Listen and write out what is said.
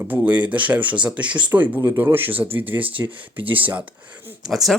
Були дешевше за 1100 і були дорожчі за 2250. А ця